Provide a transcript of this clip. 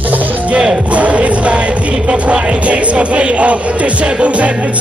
Yeah, it's like deep aquatic excavator, disheveled.